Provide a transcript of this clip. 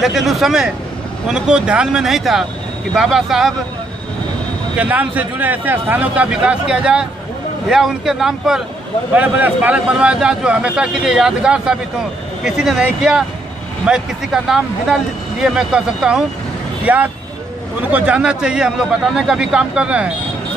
लेकिन उस समय उनको ध्यान में नहीं था कि बाबा साहब के नाम से जुड़े ऐसे स्थानों का विकास किया जाए या उनके नाम पर बड़े बड़े स्मारक बनवाया जाए जो हमेशा के लिए यादगार साबित हों। किसी ने नहीं किया। मैं किसी का नाम बिना लिए मैं कह सकता हूँ या उनको जानना चाहिए। हम लोग बताने का भी काम कर रहे हैं।